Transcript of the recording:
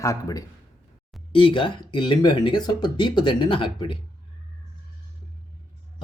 ಹಾಕಿಬಿಡಿ. ಈಗ ಈ ಲಿಂಬೆಹಣ್ಣಿಗೆ ಸ್ವಲ್ಪ ದೀಪದೆಣ್ಣೆನ ಹಾಕಿಬಿಡಿ.